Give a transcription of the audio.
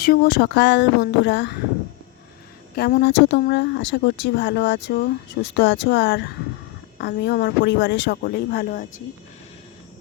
শুভ সকাল বন্ধুরা, কেমন আছো তোমরা? আশা করছি ভালো আছো, সুস্থ আছো, আর আমিও আমার পরিবারের সকলেই ভালো আছি।